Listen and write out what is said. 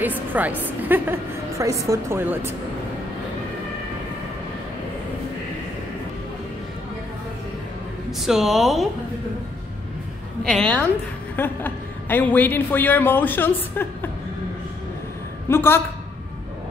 Is price. Price for toilet. So, and I'm waiting for your emotions. Ну как?